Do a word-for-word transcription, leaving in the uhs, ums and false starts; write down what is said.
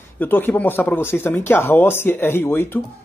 Eu tô aqui para mostrar para vocês também que a Rossi R oito.